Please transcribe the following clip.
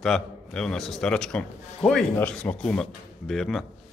Da, evo nas u Staračkom. Koji? Našli smo kuma Berna.